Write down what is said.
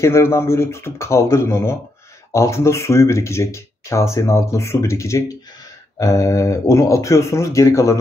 Kenarından böyle tutup kaldırın onu. Altında suyu birikecek. Kasenin altında su birikecek. Onu atıyorsunuz, geri kalanı.